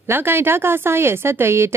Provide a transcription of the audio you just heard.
လောက်ကိုင်ဒကစရဲ့ဆက်သွယ်ရေး